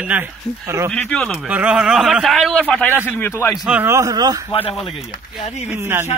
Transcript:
নাই। র। ডিউটি হলো বে। র, র, আমার টায়ার ওয়ার ফাটাইলা আছিল মিয়া, তো আইছি। র, র। তোমার দেখবা লাগে ইয়া।